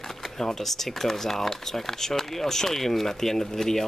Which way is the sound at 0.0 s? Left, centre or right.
Centre.